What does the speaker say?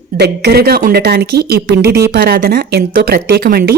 దగ్గరగా ఉండటానికి ఈ పిండి దీపారాధన ఎంతో ప్రత్యేకమండి.